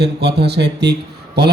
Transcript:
কথা সাহিত্যিক।